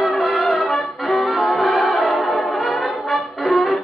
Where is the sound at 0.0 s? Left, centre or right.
Centre.